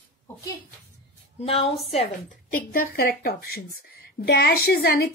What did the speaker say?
Okay. Now seventh, tick the correct options. Dash is anything.